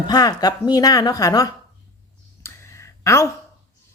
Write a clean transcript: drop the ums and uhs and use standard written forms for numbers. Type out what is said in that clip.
ภากับมีหน้าเนาะค่ะเนาะ เอา